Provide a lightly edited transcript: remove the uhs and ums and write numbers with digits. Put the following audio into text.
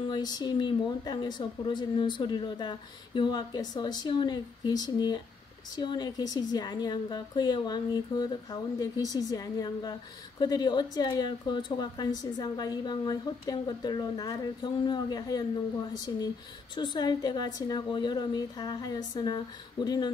심히 몬 땅에서 부르짖는 소리로다. 여호와께서 시온에 계시지 아니한가? 그의 왕이 그 가운데 계시지 아니한가? 그들이 어찌하여 그 조각한 신상과 이방의 헛된 것들로 나를 경노하게 하였는고 하시니, 추수할 때가 지나고 여름이 다 하였으나 우리는.